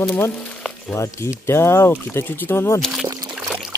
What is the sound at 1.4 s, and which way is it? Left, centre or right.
Speech, left.